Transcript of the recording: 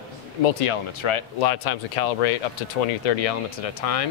Multi-elements, right? A lot of times we calibrate up to 20, 30 elements at a time.